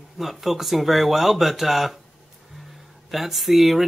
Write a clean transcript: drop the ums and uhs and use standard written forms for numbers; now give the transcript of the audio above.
Not focusing very well, but that's the